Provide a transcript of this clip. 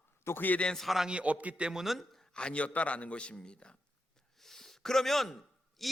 또 그에 대한 사랑이 없기 때문은 아니었다라는 것입니다. 그러면 이